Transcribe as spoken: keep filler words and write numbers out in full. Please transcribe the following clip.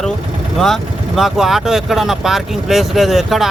మా- మాకు ఆటో ఎక్కడన్నా పార్కింగ్ ప్లేస్ లేదు ఎక్కడ.